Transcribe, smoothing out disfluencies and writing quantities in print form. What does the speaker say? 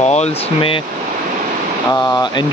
Halls में।